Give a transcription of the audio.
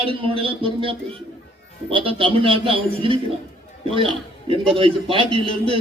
முன்னாடியெல்லாம் பெருமையா பேசுவோம். பார்த்தா தமிழ்நாட்டுல அவன் சிரிக்கிறான். ஏய்யா, 80 வயசு பாட்டியிலிருந்து.